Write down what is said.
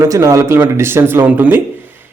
నుంచి 4 కిలోమీటర్ డిస్టెన్స్లో ఉంటుంది.